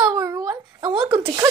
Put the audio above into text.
Hello everyone, and welcome to